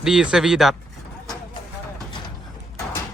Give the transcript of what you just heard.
ดีสวีดัต